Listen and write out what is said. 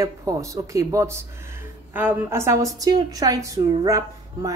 Help us. Okay, but as I was still trying to wrap